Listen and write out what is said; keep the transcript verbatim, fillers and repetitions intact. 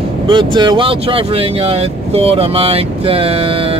But uh, while traveling, I thought I might uh,